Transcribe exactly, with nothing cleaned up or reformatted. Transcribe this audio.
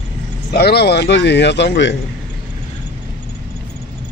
Está grabando, Gina, también.